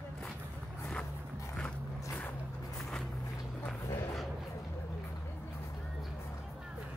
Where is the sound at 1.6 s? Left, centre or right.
Centre.